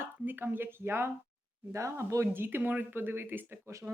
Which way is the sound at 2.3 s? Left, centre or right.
Right.